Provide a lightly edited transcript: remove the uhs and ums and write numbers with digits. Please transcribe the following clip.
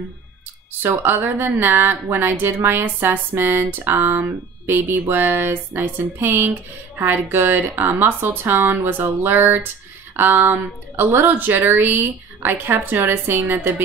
So other than that, when I did my assessment, baby was nice and pink, had good muscle tone, was alert, a little jittery. I kept noticing that the